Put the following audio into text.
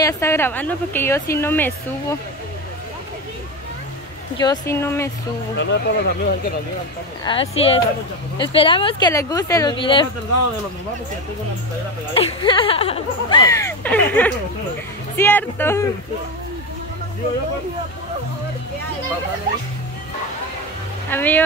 Ya está grabando porque yo sí no me subo. Yo sí no me subo. Saludos a todos los amigos que nos miran. Así es. Esperamos que les gusten los videos. Más delgado de los normales, que tengo una playera pegadita. Cierto. Amigos.